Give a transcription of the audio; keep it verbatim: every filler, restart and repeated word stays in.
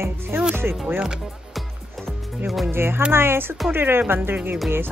세울 수 있고요. 그리고 이제 하나의 스토리를 만들기 위해서.